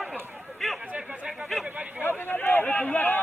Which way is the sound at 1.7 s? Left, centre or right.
Right.